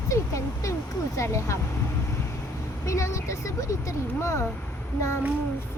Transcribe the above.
Isterikan Tengku Zaleha. Pinangan tersebut diterima, namun